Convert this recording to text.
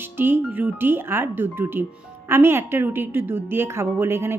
মিষ্টি রুটি আর দুধ রুটি। আমি একটা রুটি একটু দুধ দিয়ে খাবো বলে এখানে।